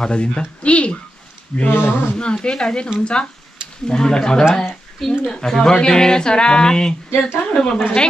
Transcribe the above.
खदा दिनु त। यी त्यही लगाइदिनु हुन्छ। मम्मीलाई खदा। Happy birthday mummy.